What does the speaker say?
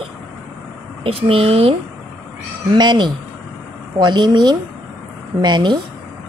It mean many. Poly mean many.